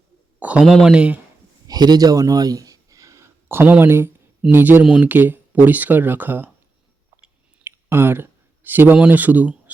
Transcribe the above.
ক্ষমা মানে হেরে যাওয়া নয়, ক্ষমা মানে নিজের মনকে পরিষ্কার রাখা। আর সেবা মানে শুধু।